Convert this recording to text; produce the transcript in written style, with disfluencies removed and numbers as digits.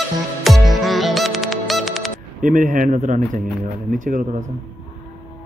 ये मेरे हैंड नज़र आने चाहिए ये वाले। नीचे करो थोड़ा सा।